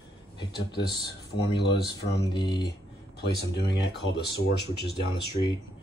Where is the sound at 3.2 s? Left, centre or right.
Left.